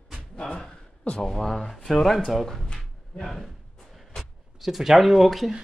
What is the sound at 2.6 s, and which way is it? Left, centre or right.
Cupboard open or close, centre.